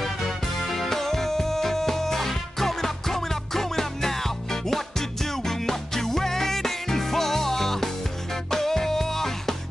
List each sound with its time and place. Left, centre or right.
0.0 s music: centre